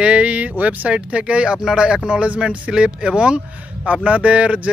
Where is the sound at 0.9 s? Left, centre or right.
Right.